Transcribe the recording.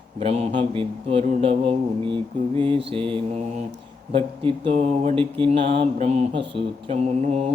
బ్రహ్మ విద్వరుడవవు నీకు వేసేను. భక్తితో వడికిన బ్రహ్మసూత్రమును.